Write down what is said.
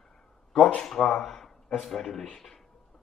Gott sprach, es werde Licht.